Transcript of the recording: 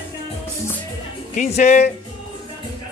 15.